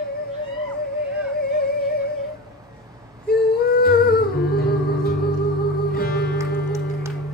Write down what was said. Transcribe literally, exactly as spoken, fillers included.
You.